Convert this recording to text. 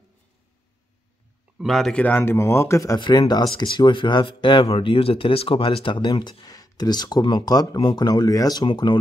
بعد كده عندي مواقف. A friend asks you if you have ever used a telescope. هل استخدمت تلسكوب من قبل؟ ممكن أقول له yes وممكن أقول.